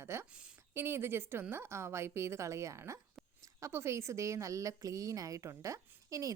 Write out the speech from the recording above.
ഇനി ഇത് ജസ്റ്റ് ഒന്ന് വൈപ്പ് ചെയ്ത് കളയുകയാണ്. അപ്പോൾ ഫേസ് ഇതേ നല്ല ക്ലീൻ ആയിട്ടുണ്ട്. ഇനി.